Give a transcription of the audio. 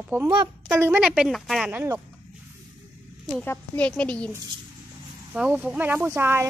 ผมว่าตะลือไม่ได้เป็นหนักขนาดนั้นหรอก นี่ครับเรียกไม่ได้ยิน มาฝึกแม่น้ำผู้ชาย